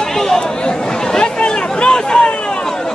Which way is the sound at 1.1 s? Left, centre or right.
Left.